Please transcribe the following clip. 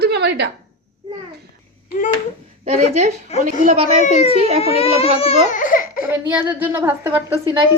তুমি আমার এটা। আর এই যে অনেকগুলো বানায় ফেলছি, এখন এগুলো ভাজবো। তবে নিয়াজের জন্য ভাজতে পারতেছি না।